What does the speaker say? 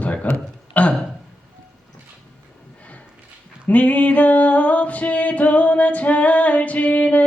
할까? 네가 없이도 나 잘 지내.